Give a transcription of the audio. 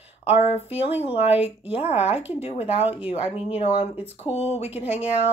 are feeling like, yeah, I can do without you. I mean, you know, it's cool. We can hang out.